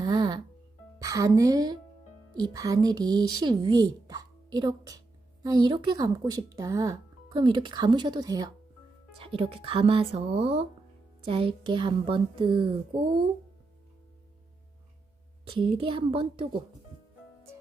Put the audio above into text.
이 바늘이 실 위에 있다. 이렇게. 난 이렇게 감고 싶다. 그럼 이렇게 감으셔도 돼요. 자, 이렇게 감아서 짧게 한번 뜨고 길게 한번 뜨고.